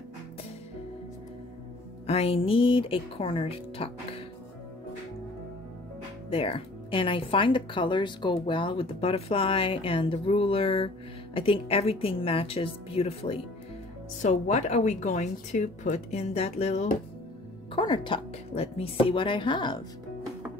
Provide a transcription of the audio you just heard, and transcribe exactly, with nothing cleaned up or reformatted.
I need a corner tuck there. And I find the colors go well with the butterfly and the ruler. I think everything matches beautifully. So what are we going to put in that little corner tuck? Let me see what I have.